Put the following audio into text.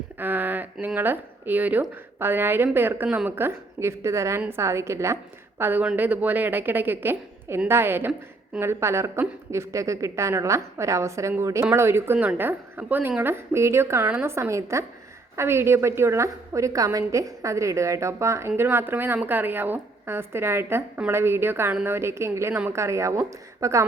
നിങ്ങൾ ഈ ഒരു 10,000 പേർക്കും നമുക്ക് ഗിഫ്റ്റ് തരാൻ സാധിക്കില്ല. അപ്പം അതുകൊണ്ട് ഇതുപോലെ ഇടയ്ക്കിടയ്ക്കൊക്കെ എന്തായാലും നിങ്ങൾ പലർക്കും ഗിഫ്റ്റൊക്കെ കിട്ടാനുള്ള ഒരവസരം കൂടി നമ്മൾ ഒരുക്കുന്നുണ്ട്. അപ്പോൾ നിങ്ങൾ വീഡിയോ കാണുന്ന സമയത്ത് ആ വീഡിയോ പറ്റിയുള്ള ഒരു കമൻറ്റ് അതിലിടുക കേട്ടോ. അപ്പോൾ എങ്കിൽ മാത്രമേ നമുക്കറിയാവൂ, സ്ഥിരമായിട്ട് നമ്മളെ വീഡിയോ കാണുന്നവരെയൊക്കെ എങ്കിലേ നമുക്കറിയാവൂ. അപ്പോൾ.